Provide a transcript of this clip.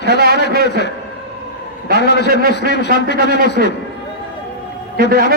খেলা অনেক হয়েছে, বাংলাদেশের মুসলিম শান্তিকামী মুসলিম, কিন্তু এমন।